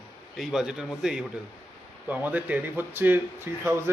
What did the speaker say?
এই বাজেটের মধ্যে এই হোটেল। তো আমাদের ট্যারিফ হচ্ছে 3000।